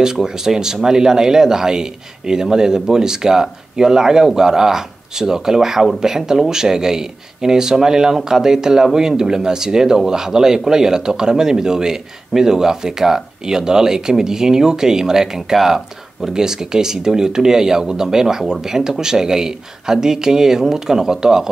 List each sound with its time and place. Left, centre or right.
0.0 s speech: centre